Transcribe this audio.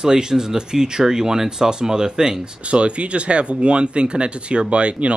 Installations in the future, you want to install some other things. So if you just have one thing connected to your bike,